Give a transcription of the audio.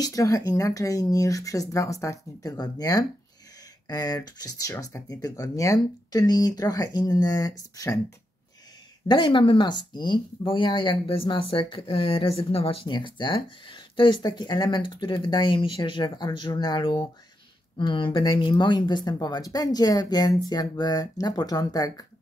Dziś trochę inaczej niż przez dwa ostatnie tygodnie, czy przez trzy ostatnie tygodnie, czyli trochę inny sprzęt. Dalej mamy maski, bo ja jakby z masek rezygnować nie chcę. To jest taki element, który wydaje mi się, że w Art Journalu, bynajmniej moim, występować będzie, więc jakby na początek.